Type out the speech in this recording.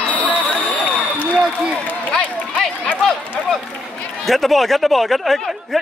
Get the ball, get the ball, get.